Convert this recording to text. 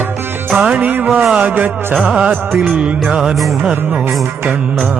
അണിവാകച്ചാത്തിൽ ഞാൻ ഉണർന്നു കണ്ണ.